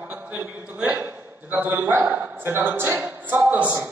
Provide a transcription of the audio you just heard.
নক্ষত্রে মিলিত হয়ে যেটা তৈরি হয় সেটা হচ্ছে সপ্তর্ষি।